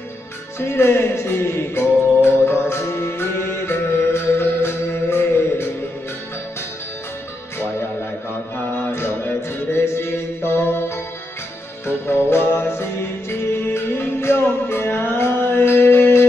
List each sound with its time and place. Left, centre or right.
0.6 s music: left
8.9 s music: left